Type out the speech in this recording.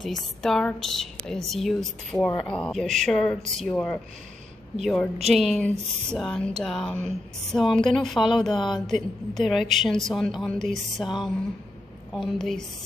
This starch is used for your shirts, your jeans, and so I'm gonna follow the directions on this.